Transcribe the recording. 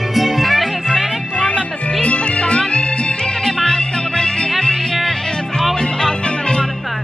The Hispanic Forum of Mesquite puts on Cinco de Mayo celebration every year, and it's always awesome and a lot of fun.